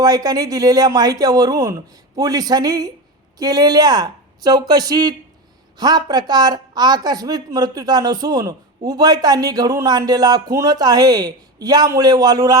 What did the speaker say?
नातेवाईकांनी दिलेल्या माहितीवरून पोलिसांनी केलेल्या चौकशीत हा प्रकार आकस्मिक मृत्यूचा नसून उभयतांनी घडवून आणलेला खूनच आहे. यामुळे वालुरा.